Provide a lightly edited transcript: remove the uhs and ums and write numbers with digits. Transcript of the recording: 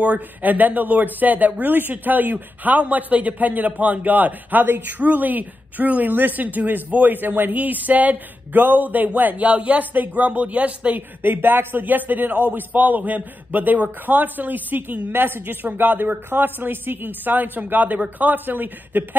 And then the Lord said. That really should tell you how much they depended upon God, how they truly, truly listened to his voice. And when he said, go, they went. Now, yes, they grumbled. Yes, they backslid. Yes, they didn't always follow him, but they were constantly seeking messages from God. They were constantly seeking signs from God. They were constantly depending